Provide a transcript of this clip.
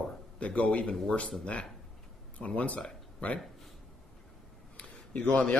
that go even worse than that on one side, right? You go on the